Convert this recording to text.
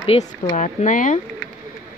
Бесплатная.